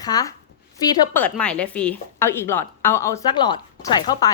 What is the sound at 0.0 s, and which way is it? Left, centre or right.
A woman's voice, centre.